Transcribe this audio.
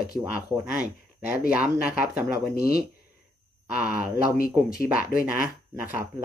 QR code ให้ และย้ำนะครับสำหรับวันนี้ เรามีกลุ่มชิบะด้วยนะครับ